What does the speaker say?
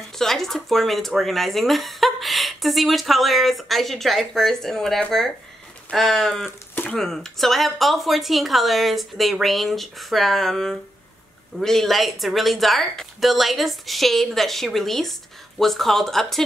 So I just took 4 minutes organizing them to see which colors I should try first and whatever. So I have all 14 colors. They range from really light to really dark. The lightest shade that she released was called Up to